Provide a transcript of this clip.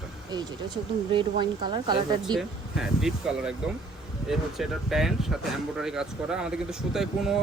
এই যেটা হচ্ছে একদম red wine colour, কালারটা ডিপ। হ্যাঁ, ডিপ কালার একদম। এই হচ্ছে এটা প্যান্ট, সাথে এমব্রয়ডারি কাজ করা। আমাদের কিন্তু সুতায় কোনো